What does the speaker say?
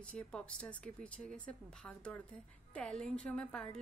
पीछे, pop stars के पीछे कैसे भाग दौड़ते हैं, टैलेंट शो में पार्ट।